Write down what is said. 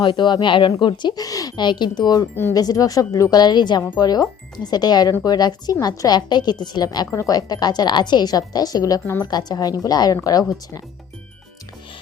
হয়তো আমি আয়রন করছি, কিন্তু ওর বেশিরভাগ সব ব্লু কালারেরই জামা পরেও সেটাই আয়রন করে রাখছি। মাত্র একটাই কেচেছিলাম, এখনও কয়েকটা কাচার আছে এই সপ্তাহে, সেগুলো এখন আমার কাচা হয়নি বলে আয়রন করাও হচ্ছে না।